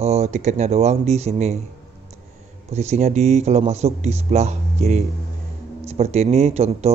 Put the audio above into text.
tiketnya doang di sini. Posisinya kalau masuk di sebelah kiri. Seperti ini contoh.